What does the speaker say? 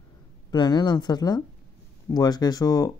¿Planea lanzarla? Buah, es que eso.